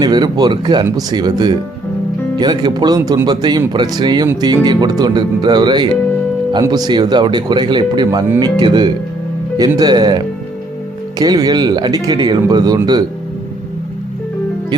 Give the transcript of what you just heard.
வெறுப்போருக்கு அன்பு செய்வது, எனக்கு எப்பொழுதும் துன்பத்தையும் பிரச்சனையும் தீங்கையும் கொடுத்து கொண்டிருக்கின்றவரை அன்பு செய்வது, அவருடைய குறைகளை எப்படி மன்னிக்குது என்ற கேள்விகள் அடிக்கடி எழும்புவது உண்டு.